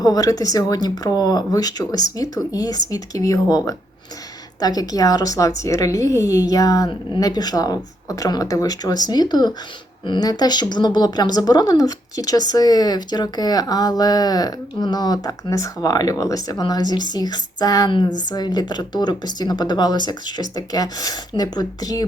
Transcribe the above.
Говорити сьогодні про вищу освіту і свідків Єгови. Так як я росла в цій релігії, я не пішла отримувати вищу освіту. Не те, щоб воно було прям заборонено в ті часи, в ті роки, але воно так не схвалювалося. Воно зі всіх сцен, з літератури постійно подавалося як щось таке непотрібне.